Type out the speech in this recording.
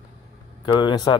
Go inside.